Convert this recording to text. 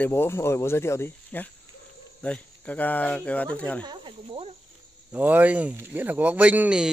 Để bố, rồi bố giới thiệu tí nhé. Đây, các cái hoa tiếp theo này. Rồi, biết là của bác Vinh thì.